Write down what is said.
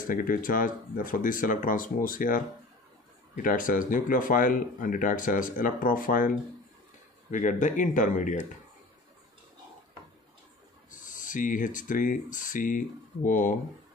Negative charge, therefore this electron moves here. It acts as nucleophile and it acts as electrophile. We get the intermediate CH3CO.